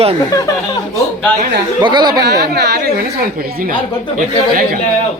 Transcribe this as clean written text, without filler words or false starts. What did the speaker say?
ಬೊಕಲ ಪಂಡೆ.